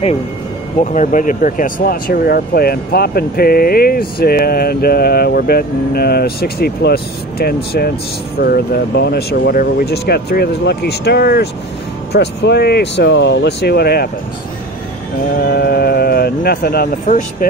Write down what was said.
Hey, welcome everybody to Bearcat Slots. Here we are playing Poppin' Pays, and we're betting 60 plus 10 cents for the bonus or whatever. We just got three of the lucky stars. Press play, so let's see what happens. Nothing on the first spin.